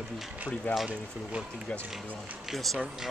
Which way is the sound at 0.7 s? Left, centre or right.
Left.